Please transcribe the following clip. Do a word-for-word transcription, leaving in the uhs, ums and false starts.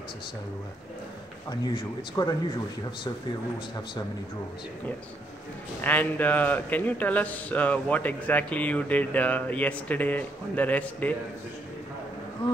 Are so uh, unusual. It's quite unusual if you have Sofia rules to have so many draws. Yes. And uh, can you tell us uh, what exactly you did uh, yesterday on the rest day?